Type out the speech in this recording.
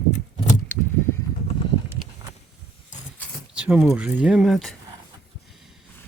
В цьому вже є мед.